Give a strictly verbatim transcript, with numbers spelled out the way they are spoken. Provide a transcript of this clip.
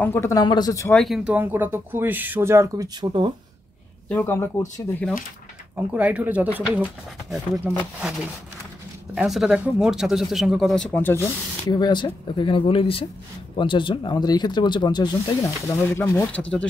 অঙ্কটাতে number আছে ছয়, কিন্তু অঙ্কটা তো খুবই সোজা আর খুবই ছোট। যাই হোক, আমরা করছি, দেখে নাও। অঙ্ক রাইট হলে যত ছোটোই হোক অ্যাকুরেট নাম্বার থাকবেই। অ্যান্সারটা দেখো, মোট ছাত্রছাত্রীর সংখ্যা কত আছে? পঞ্চাশ জন। কীভাবে আছে দেখো, এখানে বলে দিছে পঞ্চাশ জন। আমাদের এই ক্ষেত্রে বলছে পঞ্চাশ জন, তাই কি না? তাহলে আমরা লিখলাম মোট ছাত্রছাত্রীর।